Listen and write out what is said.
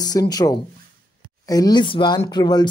Syndrome. Ellis Van Creveld